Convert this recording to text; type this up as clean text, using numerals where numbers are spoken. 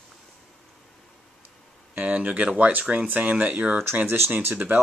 And you'll get a white screen saying that you're transitioning to develop.